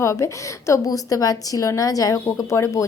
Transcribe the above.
হবে, তো বুঝতে পারছিল না। যাই হোক, ওকে পরে।